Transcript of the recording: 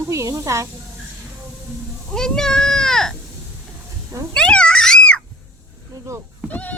ผู้หญิงหรือผู้ชาย นี่นะ ดูดู